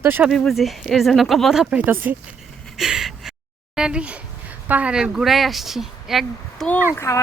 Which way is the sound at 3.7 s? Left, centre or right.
Centre.